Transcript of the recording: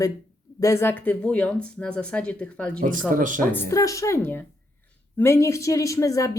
Dezaktywując na zasadzie tych fal dźwiękowych. Odstraszenie. Odstraszenie. My nie chcieliśmy zabijać.